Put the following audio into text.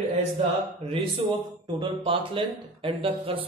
As the ratio of total path length and the